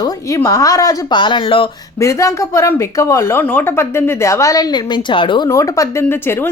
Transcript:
ఈ మహారాజు పాలనలో బిరుదాంకపురం బిక్కవోల్లో 118 దేవాలయాలు నిర్మించాడు. 118 చెరువులు.